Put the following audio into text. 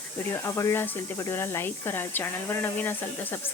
Video आवडला असेल तर व्हिडिओला लाईक करा. चॅनलवर नवीन असाल तर सबस्क्राईब.